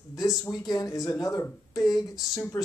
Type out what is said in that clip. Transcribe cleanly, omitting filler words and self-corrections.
This weekend is another big super